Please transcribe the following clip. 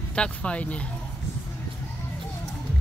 Tak fajnie.